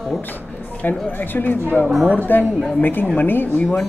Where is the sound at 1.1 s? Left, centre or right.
Left.